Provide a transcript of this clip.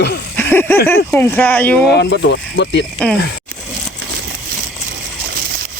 คุ้มค่าอยู่ มันบ่โดดบ่ติด อืม